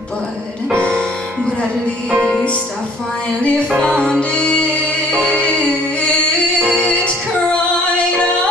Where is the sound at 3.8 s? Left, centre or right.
Centre.